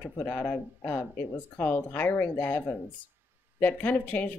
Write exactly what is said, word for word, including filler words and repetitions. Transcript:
Put out. I, uh, it was called Hiring the Heavens. That kind of changed.